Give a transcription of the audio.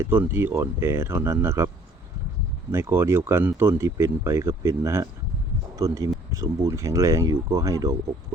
ต้นที่อ่อนแอเท่านั้นนะครับ ในกอเดียวกันต้นที่เป็นไปก็เป็นนะฮะ ต้นที่สมบูรณ์แข็งแรงอยู่ก็ให้ดอกออกผล